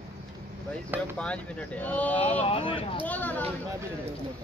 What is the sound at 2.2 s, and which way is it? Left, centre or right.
Speech, left.